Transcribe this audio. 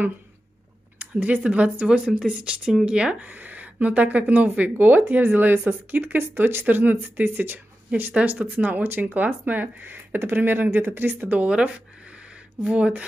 228 тысяч тенге. Но так как Новый год, я взяла ее со скидкой 114 тысяч. Я считаю, что цена очень классная. Это примерно где-то 300 долларов. Вот.